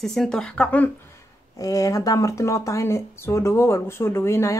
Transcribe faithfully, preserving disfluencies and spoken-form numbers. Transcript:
Sisinta wax ka cun. Haddaa marti noo tahayna soo dhawow, waa lagu soo dhaweynaya.